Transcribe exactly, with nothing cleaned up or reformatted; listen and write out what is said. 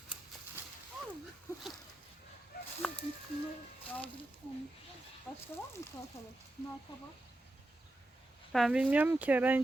Şunları kaldırıp. Başka var mı salatalık? Şunlar kabak. Ben bilmiyorum ki. Ben.